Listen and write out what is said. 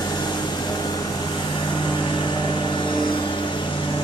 (no speech)